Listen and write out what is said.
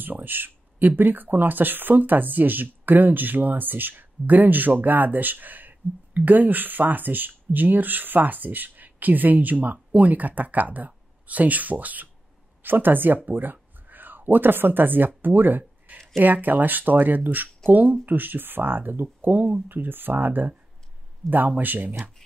E brinca com nossas fantasias de grandes lances, grandes jogadas, ganhos fáceis, dinheiros fáceis, que vêm de uma única tacada, sem esforço. Fantasia pura. Outra fantasia pura é aquela história dos contos de fada, do conto de fada da alma gêmea.